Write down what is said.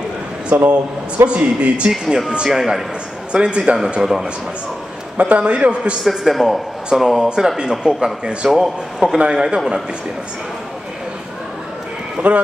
少し地域によって違いがあります。それについては後ほどお話します。また医療福祉施設でもそのセラピーの効果の検証を国内外で行ってきています。これは。